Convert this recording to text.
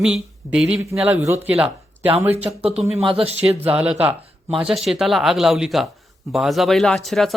मी dairy विकण्याला विरोध केला, त्यामुळे चक्क तुम्ही माझं शेत जाळलं का? माझ्या शेताला आग लावली का? बाळजाबाईला आश्चर्याचा.